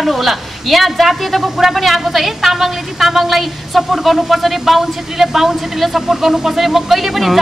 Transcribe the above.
होला। यहाँ जातीयताको कुरा पनि आएको छ। ए तामाङले चाहिँ तामाङलाई सपोर्ट गर्नुपर्छ अरे, बाहुन छेत्रीले बाहुन छेत्रीलाई सपोर्ट गर्नुपर्छ अरे। म कहिले पनि।